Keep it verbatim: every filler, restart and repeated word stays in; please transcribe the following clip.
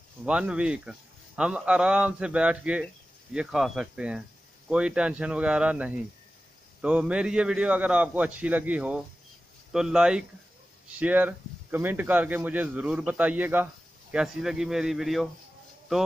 One week हम आराम से बैठ के ये खा सकते हैं, कोई टेंशन वगैरह नहीं। तो मेरी ये वीडियो अगर आपको अच्छी लगी हो तो like, share, comment करके मुझे ज़रूर बताइएगा कैसी लगी मेरी वीडियो। तो।